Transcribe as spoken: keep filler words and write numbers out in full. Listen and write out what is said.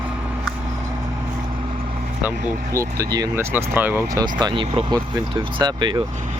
Там був плуг, тоді він лише настраював, це останній проход, він той вцепив його.